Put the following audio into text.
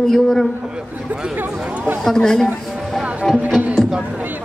Юмором. Погнали.